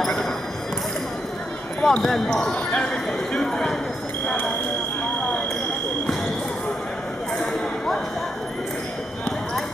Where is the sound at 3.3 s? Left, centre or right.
Centre.